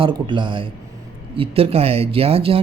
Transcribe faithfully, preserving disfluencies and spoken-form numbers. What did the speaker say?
कुठला आहे, इतर काय आहे, ज्या ज्या.